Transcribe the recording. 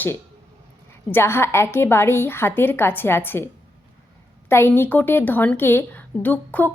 যাহা একেবারেই হাতের কাছে আছে। তাই নিকটের ধনকে দুঃখ।